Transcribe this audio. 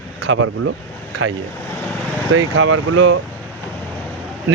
খাবারগুলো খাইয়ে। তো এই খাবারগুলো।